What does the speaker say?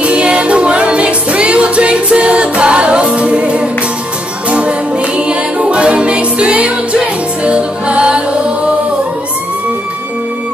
And the one makes three, we'll drink till the bottle's clear. You and me and the one makes three, we'll drink till the bottle's clear.